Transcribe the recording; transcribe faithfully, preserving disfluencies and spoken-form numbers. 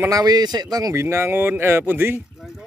Menawi sik teng Binangun eh pundi?